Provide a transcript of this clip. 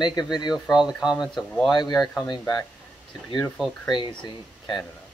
Make a video for all the comments of why we are coming back to beautiful, crazy Canada.